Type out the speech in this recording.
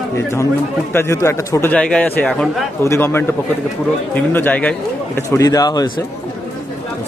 এই জমজম কূপটা যেহেতু একটা ছোট জায়গায় আছে, এখন সৌদি গভর্নমেন্টের পক্ষ থেকে পুরো বিভিন্ন জায়গায় এটা ছড়িয়ে দেওয়া হয়েছে। তো।